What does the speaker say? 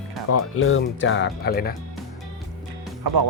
ครับ ก็เริ่มจากอะไรนะ เขาบอก